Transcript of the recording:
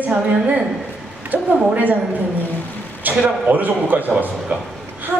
자면은 조금 오래 자는 편이에요. 최장 어느 정도까지 잡았습니까?